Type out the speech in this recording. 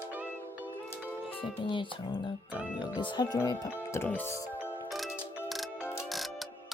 세빈이 장난감 여기 사료에 밥 들어있어.